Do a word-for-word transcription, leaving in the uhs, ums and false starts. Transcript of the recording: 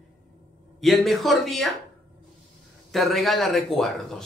Y el mejor día te regala recuerdos.